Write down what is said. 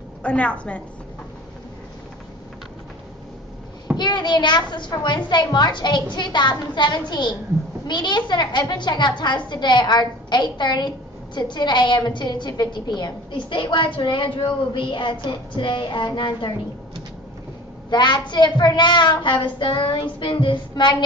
Announcements. Here are the announcements for Wednesday, March 8, 2017. Media Center open checkout times today are 8:30 to 10 a.m. and 2 to 2:50 p.m. The statewide tornado drill will be at 10 today at 9:30. That's it for now. Have a stunning spendus. Magnificent.